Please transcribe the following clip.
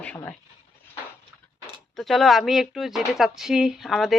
সময়। তো চলো আমি একটু যেতে চাচ্ছি আমাদের।